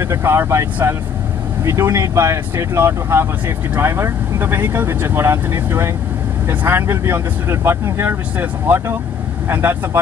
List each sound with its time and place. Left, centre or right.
0.0 s speech: right